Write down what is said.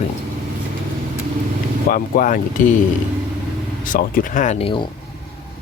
ความกว้างอยู่ที่ 2.5 นิ้ว